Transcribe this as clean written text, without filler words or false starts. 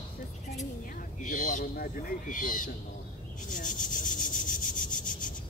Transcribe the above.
Just hanging out here. You get a lot of imagination for our $10. Yeah, definitely.